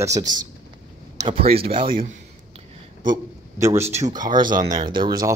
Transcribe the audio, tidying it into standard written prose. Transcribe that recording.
That's its appraised value. But there was two cars on there. There was